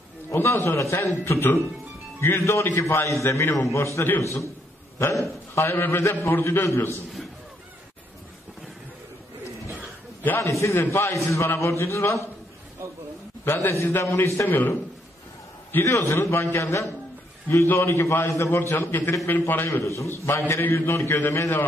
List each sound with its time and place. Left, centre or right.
0.3 s a man's voice: left
1.0 s a man's voice: left
10.4 s a man's voice: left
10.7 s a man's voice: left
13.5 s a man's voice: left
14.5 s a man's voice: left
15.7 s a man's voice: left
17.5 s a man's voice: left
19.7 s a man's voice: left